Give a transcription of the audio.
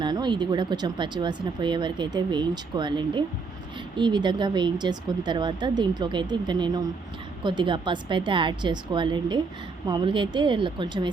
ఇది కూడా కొంచెం పచ్చివాసన పోయే వరకు అయితే వేయించుకోవాలండి. ఈ విధంగా వేయించేసుకున్న తర్వాత దీంట్లోకి అయితే ఇంకా నేను కొద్దిగా పసుపు అయితే యాడ్ చేసుకోవాలండి. మామూలుగా అయితే కొంచెం.